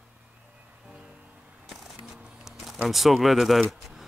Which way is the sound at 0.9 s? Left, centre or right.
Centre.